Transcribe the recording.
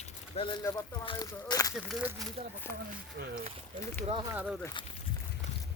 বেলাইলে বত্তা বানাই তো, ওই কেসি দিলি তারা বত্তা বানাই। কিন্তু তোরা আরো দে।